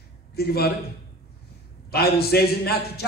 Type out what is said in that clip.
Think about it. Bible says in Matthew